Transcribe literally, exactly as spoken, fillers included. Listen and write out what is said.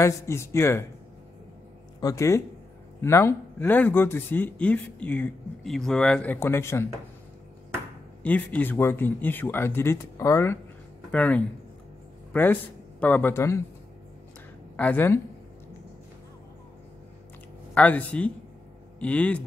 Is here. Okay, now let's go to see if you if there was a connection, if it's working. If you are delete all pairing, press power button, and then as you see is.